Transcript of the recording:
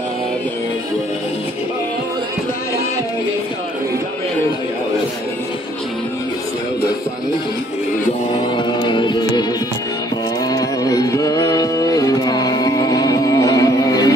Other friends. Oh, that's right, I heard your story. Don't really like how it ends. He is thrilled that finally he is Arthur. Arthur.